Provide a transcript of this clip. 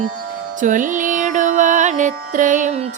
ചൊല്ലിടുവാനെത്രയും.